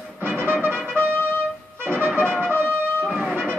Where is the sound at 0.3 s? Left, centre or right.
Right.